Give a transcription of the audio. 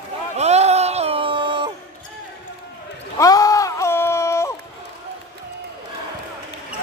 Uh-oh. Uh-oh.